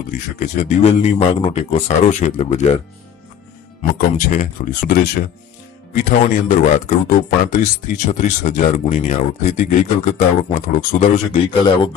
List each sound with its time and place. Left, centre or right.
0.1 s speech: left
4.2 s speech: left